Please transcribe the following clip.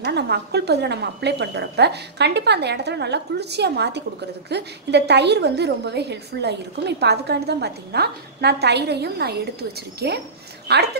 நம்ம அக்குள் பகுதியில் நம்ம அப்ளை பண்ணுறப்ப கண்டிப்பாக அந்த இடத்துல நல்லா குளிர்ச்சியாக மாற்றி கொடுக்கறதுக்கு இந்த தயிர் வந்து ரொம்பவே ஹெல்ப்ஃபுல்லாக இருக்கும். இப்போ அதுக்காண்டி தான் பார்த்தீங்கன்னா நான் தயிரையும் நான் எடுத்து வச்சுருக்கேன். அடுத்து